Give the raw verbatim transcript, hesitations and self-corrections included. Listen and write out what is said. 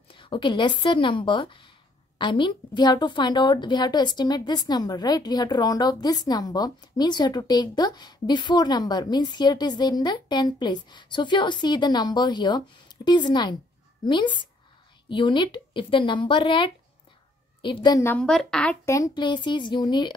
Okay, lesser number, I mean we have to find out, we have to estimate this number, right? We have to round off this number, means we have to take the before number, means here it is in the tenth place. So if you see the number here, it is nine, means unit, if the number at if the number at ten place is unit.